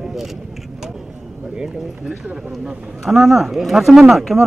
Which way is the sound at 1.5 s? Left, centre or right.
Centre.